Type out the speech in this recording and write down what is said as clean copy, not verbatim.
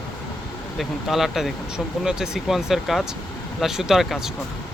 দেখুন কালারটা দেখুন, সম্পূর্ণ হচ্ছে সিকোয়েন্সের কাজ প্লাস সুতার কাজ করা।